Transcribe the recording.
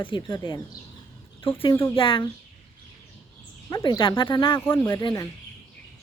ทีปทั่วแดน ทุกสิ่งทุกอย่าง มันเป็นการพัฒนาคนเบิดเด้นั่น